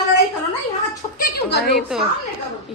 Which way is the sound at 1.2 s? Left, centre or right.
Left.